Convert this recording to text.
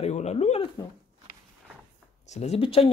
ይሆናሉ ማለት ነው። ስለዚህ ብቸኛ